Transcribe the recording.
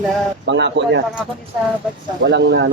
Pangako niya. Pangako niya sa bansa. Walang ano.